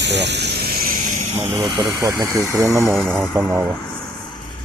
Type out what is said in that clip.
Ми любі передплатники україномовного каналу.